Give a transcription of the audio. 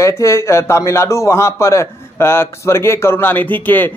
गए थे तमिलनाडु, वहां पर स्वर्गीय करुणानिधि के